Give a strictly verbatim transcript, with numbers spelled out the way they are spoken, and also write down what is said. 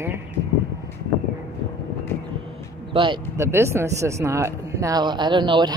But the business is not. Now, I don't know what